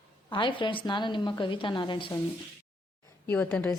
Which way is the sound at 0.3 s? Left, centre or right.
Left.